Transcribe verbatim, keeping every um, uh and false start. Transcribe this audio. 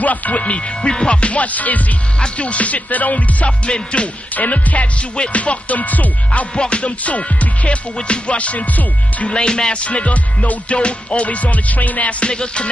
Rough with me, we puff much Izzy. I do shit that only tough men do. And them cats you with, fuck them too. I'll buck them too. Be careful what you rush into. You lame ass nigga, no dough, always on the train ass nigga.